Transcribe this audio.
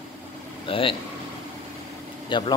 Đấy. Nhập.